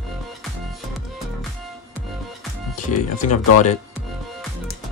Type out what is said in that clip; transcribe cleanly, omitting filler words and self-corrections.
Okay, I think I've got it.